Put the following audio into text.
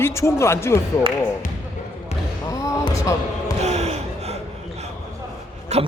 이 좋은 걸 안 찍었어. 아 참.